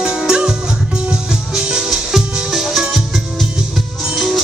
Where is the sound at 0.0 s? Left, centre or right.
Centre.